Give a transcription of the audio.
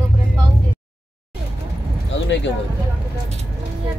अजून एक आहे.